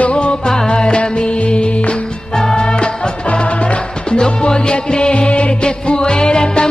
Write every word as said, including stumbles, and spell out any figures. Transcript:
Para mí. No podía creer que fuera tan.